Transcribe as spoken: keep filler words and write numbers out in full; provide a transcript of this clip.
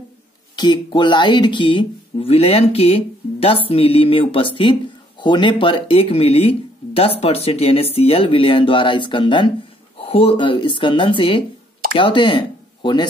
के कोलाइड की विलयन के दस मिली में उपस्थित होने पर एक मिली दस percent N A C L विलयन द्वारा स्कंदन हो स्कंदन से क्या होते हैं होने।